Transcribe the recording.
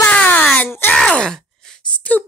on! Ugh! Stupid.